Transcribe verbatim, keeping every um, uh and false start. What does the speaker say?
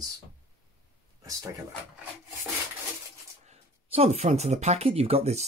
Let's take a look. So on the front of the packet, you've got this